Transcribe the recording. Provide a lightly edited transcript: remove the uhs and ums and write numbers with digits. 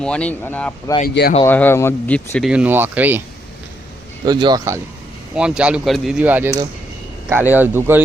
Morning અને આપણે આવી ગયા હવે હવે ગિફ્ટ સિટી નોકરી. તો જો ખાલી કોમ ચાલુ કરી દીધું આજે તો. કાલે અડધું કર્યું.